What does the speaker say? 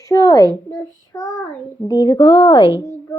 দীর্ঘই। দীর্ঘই।